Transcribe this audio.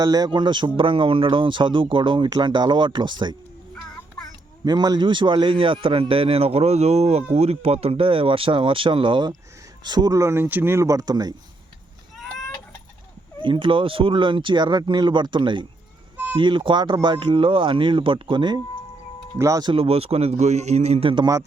లేకుండా శుభ్రంగా ఉండడం, చదువుకోవడం, ఇట్లాంటి అలవాట్లు వస్తాయి. మిమ్మల్ని చూసి వాళ్ళు ఏం చేస్తారంటే, నేను ఒకరోజు ఒక ఊరికి పోతుంటే వర్షంలో సూర్యులో నుంచి నీళ్లు పడుతున్నాయి. ఇంట్లో సూర్యులో నుంచి ఎర్రటి నీళ్లు పడుతున్నాయి. వీళ్ళు క్వార్టర్ బాటిల్లో ఆ నీళ్లు పట్టుకొని గ్లాసులు పోసుకొని ఇదిగో ఇంత ఇంత మాత్రం.